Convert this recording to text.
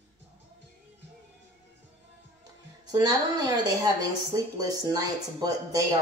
So not only are they having sleepless nights, but they